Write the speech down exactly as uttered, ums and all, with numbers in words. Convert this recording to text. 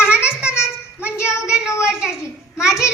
लहान असतानाच, म्हणजे अवघ्या नऊ वर्षाची, माझे.